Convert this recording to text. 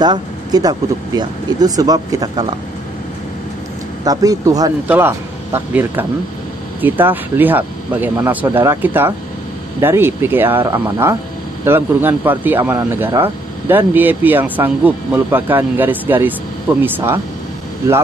Kita kutuk dia. Itu sebab kita kalah. Tapi Tuhan telah takdirkan kita lihat bagaimana saudara kita dari PKR Amanah dalam kurungan Parti Amanah Negara dan DAP yang sanggup melupakan garis-garis pemisah.